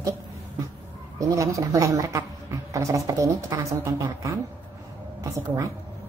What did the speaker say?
Nah, ini lemnya sudah mulai merekat. Nah, kalau sudah seperti ini kita langsung tempelkan, kasih kuat.